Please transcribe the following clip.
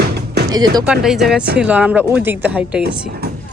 এই যে দোকানটা এই জায়গায় ছিল আর আমরা ওই দিক দিয়ে হাইটে গেছি।